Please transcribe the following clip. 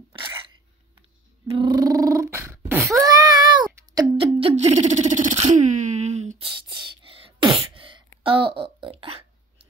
Oh.